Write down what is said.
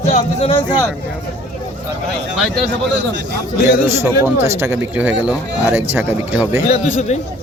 1350 টাকা বিক্রি হয়ে গেল, আর এক ঝাঁকা বিক্রি হবে।